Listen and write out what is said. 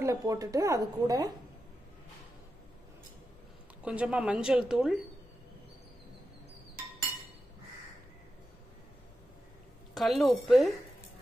போட்டுட்டு அது கூட கொஞ்சமாக மஞ்சள் தூள், கல் உப்பு.